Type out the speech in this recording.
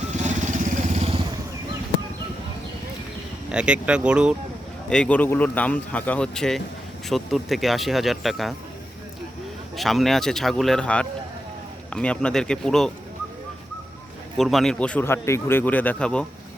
এক একটা গরুর, এই গরুগুলোর দাম হাঁকা হচ্ছে 70 থেকে 80 হাজার টাকা। সামনে আছে ছাগলের হাট। আমি আপনাদেরকে পুরো কোরবানির পশুর হাটটি ঘুরে ঘুরে দেখাবো।